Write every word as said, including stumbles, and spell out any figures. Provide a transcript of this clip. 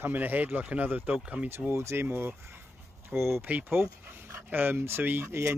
Coming ahead, like another dog coming towards him or or people. Um, so he, he